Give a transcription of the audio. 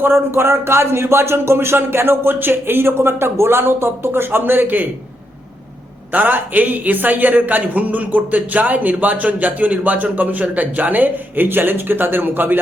করার কাজ নির্বাচন কমিশন কেন করছে, এইরকম একটা গোলানো তত্ত্বকে সামনে রেখে তারা এই এসআইআর এর কাজ ভুন্ডুল করতে চায়। জাতীয় নির্বাচন কমিশন এটা জানে, এই চ্যালেঞ্জকে তাদের মোকাবিলা।